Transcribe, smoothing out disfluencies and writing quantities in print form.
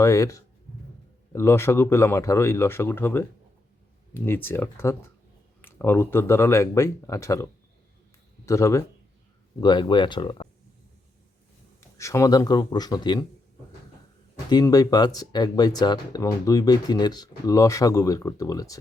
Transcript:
6-এর লসাগু পেলাম 18, এই লসাগুটা হবে নিচে, অর্থাৎ আমার উত্তর দাঁড়ালো 1/18। উত্তর হবে গ 1/18। সমাধান করব প্রশ্ন 3। 3/5, 1/4 এবং 2/3-এর লসাগু বের করতে বলেছে।